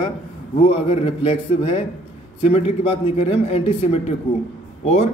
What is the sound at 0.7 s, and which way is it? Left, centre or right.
A man's voice, left.